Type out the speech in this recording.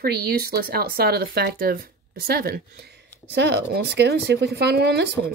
Pretty useless outside of the fact of the 7. So let's go and see if we can find one on this one.